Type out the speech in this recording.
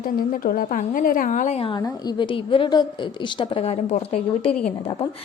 നിന്നിട്ടുള്ളൂ. അപ്പം അങ്ങനെ ഒരാളെയാണ് ഇവരുടെ ഇഷ്ടപ്രകാരം പുറത്തേക്ക് വിട്ടിരിക്കുന്നത്. അപ്പം